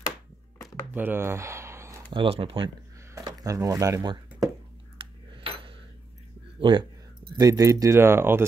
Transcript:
But I lost my point. I don't know where I'm at anymore. Oh yeah, they did all this.